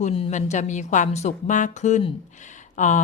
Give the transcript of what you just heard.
คุณมันจะมีความสุขมากขึ้น